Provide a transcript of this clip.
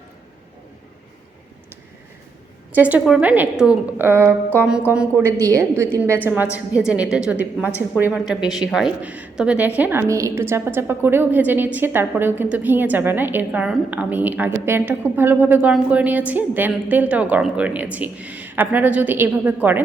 চেষ্টা করবেন একটু কম কম করে দিয়ে 2-3 ব্যাচে মাছ ভেজে নিতে, যদি মাছের পরিমাণটা বেশি হয়। তবে দেখেন আমি একটু চাপা চাপা করেও ভেজে নিচ্ছি, তারপরেও কিন্তু ভেঙে যাবে না। এর কারণ আমি আগে প্যানটা খুব ভালোভাবে গরম করে নিয়েছি, দেন তেলটাও গরম করে নিয়েছি। আপনারা যদি এভাবে করেন।